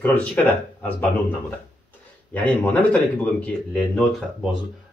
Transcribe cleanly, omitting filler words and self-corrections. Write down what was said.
تکرار چی کرده؟ از به nom نموده. یعنی ما نمی‌تونیم که بگیم که les nôtres باز.